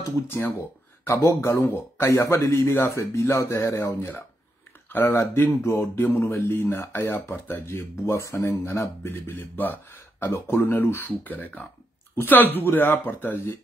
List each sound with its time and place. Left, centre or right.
0.3 s speech: left
1.2 s speech: left
3.0 s speech: left
4.8 s a sound: left
5.1 s speech: left